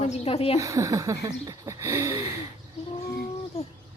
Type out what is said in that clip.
กินข้าวเที่ยง.